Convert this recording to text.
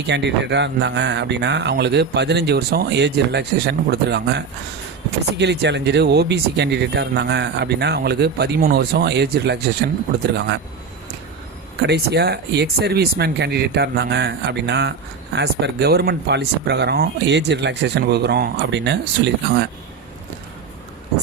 கேண்டிடேட்டாக இருந்தாங்க அப்படின்னா அவங்களுக்கு 15 வருஷம் ஏஜ் ரிலாக்ஸேஷன் கொடுத்துருக்காங்க. Physically challenge OBC கேண்டிடேட்டாக இருந்தாங்க அப்படின்னா அவங்களுக்கு 13 வருஷம் ஏஜ் ரிலாக்ஸேஷன் கொடுத்துருக்காங்க. கடைசியாக எக்ஸ் சர்வீஸ்மேன் கேண்டிடேட்டாக இருந்தாங்க அப்படின்னா as per government policy பிரகாரம் ஏஜ் ரிலாக்ஸேஷன் கொடுக்குறோம் அப்படின்னு சொல்லியிருக்காங்க.